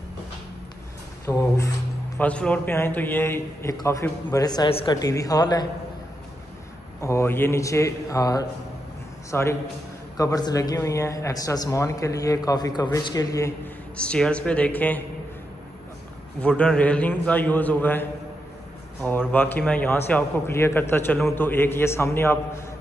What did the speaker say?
तो first floor पे आएँ तो ये एक काफ़ी बड़े साइज़ का टीवी हॉल है और ये नीचे सारी कबर्ड्स लगी हुई हैं एक्स्ट्रा सामान के लिए, काफ़ी कवरेज के लिए। स्टेयर्स पे देखें, वुडन रेलिंग का यूज़ हुआ है। और बाकी मैं यहाँ से आपको क्लियर करता चलूँ तो एक ये सामने आप।